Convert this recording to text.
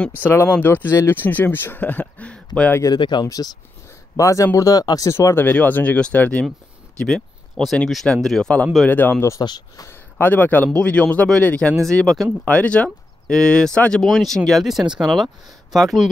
Sıralamam 453.'üymüş. Bayağı geride kalmışız. Bazen burada aksesuar da veriyor. Az önce gösterdiğim gibi. O seni güçlendiriyor falan. Böyle devam dostlar. Hadi bakalım, bu videomuz da böyleydi. Kendinize iyi bakın. Ayrıca sadece bu oyun için geldiyseniz kanala farklı